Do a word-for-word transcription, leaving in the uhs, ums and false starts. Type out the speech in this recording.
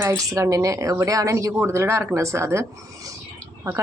Rights കണ്ണിന് എവിടെയാണ് എനിക്ക് കൂടുതൽ ഡാർക്ക്നെസ് അത്.